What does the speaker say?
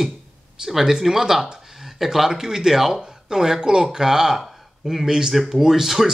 Você vai definir uma data. É claro que o ideal não é colocar um mês depois, 2